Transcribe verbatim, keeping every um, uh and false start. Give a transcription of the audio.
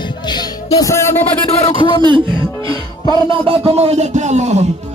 Nyasaye ang'o ma gidwaro kuomi? Parna dhako ma jatelo.